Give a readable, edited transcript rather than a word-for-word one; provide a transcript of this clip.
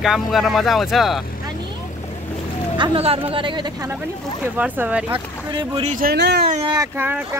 काम गर्न मजा आउँछ। अनि आफ्नो घरमा गरेको त खाना पनि पुग्थ्यो वर्षभरि। आखिरी बुढी छैन यहाँ खाना।